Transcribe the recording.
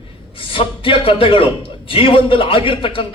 ಸತ್ಯ ಕಥೆಗಳು, ಜೀವನದಲ್ಲಿ ಆಗಿರ್ತಕ್ಕಂಥ.